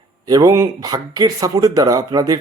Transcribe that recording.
এবং ভাগ্যের সাপোর্টের দ্বারা আপনাদের।